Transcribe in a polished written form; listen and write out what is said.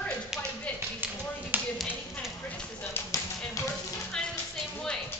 Quite a bit before you give any kind of criticism. And horses are kind of the same way.